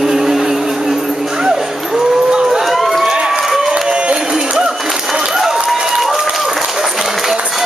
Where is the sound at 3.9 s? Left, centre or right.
Right.